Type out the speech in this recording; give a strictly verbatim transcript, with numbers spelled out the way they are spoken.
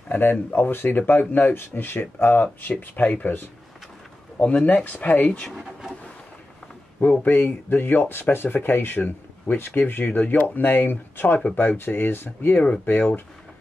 And then obviously the boat notes and ship, uh, ship's papers. On the next page will be the yacht specification, which gives you the yacht name, type of boat it is, year of build,